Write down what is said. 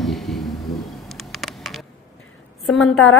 Sementara